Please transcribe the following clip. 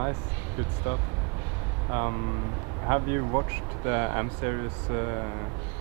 Nice, good stuff. Have you watched the M Series?